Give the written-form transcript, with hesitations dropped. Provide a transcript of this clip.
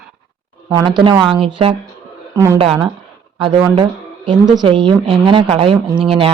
ഓണത്തിന് വാങ്ങിച്ച മുണ്ടാണ്. അതുകൊണ്ട് എന്ത് ചെയ്യും, എങ്ങനെ കളയും എന്നിങ്ങനെ.